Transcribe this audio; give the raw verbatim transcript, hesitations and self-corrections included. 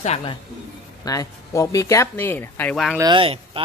จากเลย ไหนหมวกมีแก๊ปนี่ใส่วางเลย